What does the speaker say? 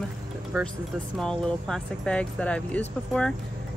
versus the small little plastic bags that I've used before.